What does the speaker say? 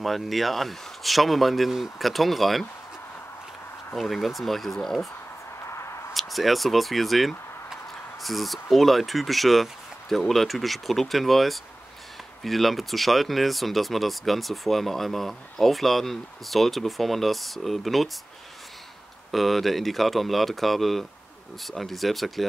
Mal näher an. Schauen wir mal in den Karton rein. Machen wir den ganzen mal hier so auf. Das erste, was wir hier sehen, ist dieses Olight-typische, der Olight-typische Produkthinweis, wie die Lampe zu schalten ist und dass man das Ganze vorher mal einmal aufladen sollte, bevor man das benutzt. Der Indikator am Ladekabel ist eigentlich selbsterklärend.